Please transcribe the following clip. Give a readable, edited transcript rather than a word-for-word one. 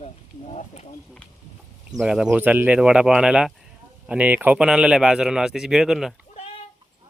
बघा, आता भाऊ चाललेले आहेत वडापाव आणायला आणि खाऊ पण आणलेला आहे बाजारातून आज. त्याची भेळ करू ना.